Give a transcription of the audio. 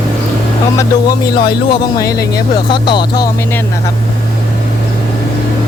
ก็มาดูว่ามีรอยรั่วบ้างไหมอะไรเงี้ยเผื่อข้อต่อท่อไม่แน่นนะครับ